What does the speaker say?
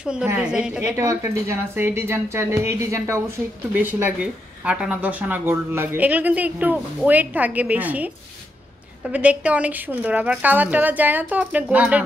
সুন্দর ডিজাইন। এটাও একটা ডিজাইন আছে। এই ডিজাইন চাইলে এই ডিজাইনটা অবশ্যই একটু বেশি লাগে, 8 আনা 10 আনা গোল্ড লাগে। এগুলো কিন্তু একটু ওয়েট থাকে বেশি, তবে দেখতে অনেক সুন্দর। আবার কালার টালার যায় না তো, আপনি গোল্ডের।